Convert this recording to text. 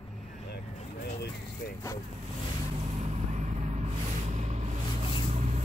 At least it's staying focused.